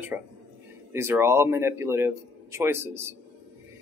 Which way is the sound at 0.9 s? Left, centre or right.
Centre.